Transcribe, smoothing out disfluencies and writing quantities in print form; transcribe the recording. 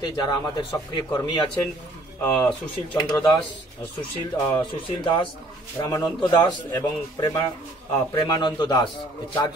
যারা আমাদের সক্রিয় কর্মী আছেন, সুশীল চন্দ্র দাস, সুশীল দাস, রামানন্দ দাস এবং প্রেমানন্দ দাস, চার।